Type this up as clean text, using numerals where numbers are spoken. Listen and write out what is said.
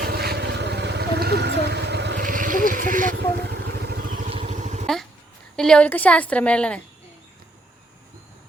ഇല്ല, അവർക്ക് ശാസ്ത്രമേളാണ്.